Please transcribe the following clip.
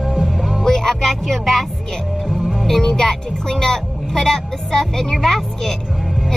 I've got you a basket, and you got to clean up, put up the stuff in your basket.